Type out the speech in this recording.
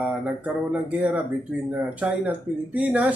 Nagkaroon ng gera between China at Pilipinas.